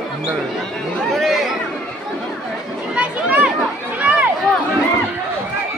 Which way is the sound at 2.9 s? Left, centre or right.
Centre.